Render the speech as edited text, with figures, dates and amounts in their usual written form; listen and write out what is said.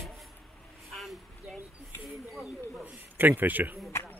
Kingfisher.